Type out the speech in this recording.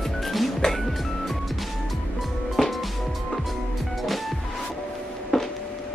Can you bang?